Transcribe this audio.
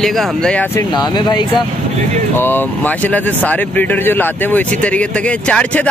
लेगा हमजा यासिर नाम है भाई का, और माशाल्लाह से सारे ब्रीडर जो लाते हैं वो इसी तरीके तक है। 4-6।